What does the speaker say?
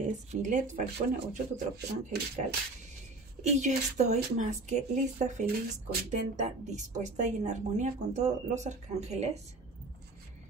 Es Milett Falcone 8, tu traductora angelical. Y yo estoy más que lista, feliz, contenta, dispuesta y en armonía con todos los arcángeles.